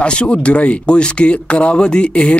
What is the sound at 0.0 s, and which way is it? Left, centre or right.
Speech, left.